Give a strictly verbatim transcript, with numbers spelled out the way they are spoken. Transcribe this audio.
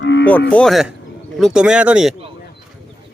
โพดโพดแท้ลูกตัวแม่ตัวนี้